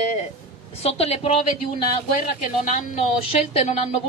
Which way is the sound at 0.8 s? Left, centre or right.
Centre.